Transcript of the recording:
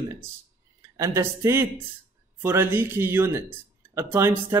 Units. And the state for a leaky unit at time step